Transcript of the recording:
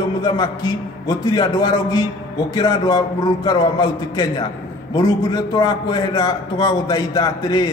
Mũthamaki, gũtirĩ andũ arogi gũkĩra andũ a rũruka rwa Mount Kenya. Mũrungu, nĩ tũrakwehera tũgagũthaitha atĩrĩrĩ.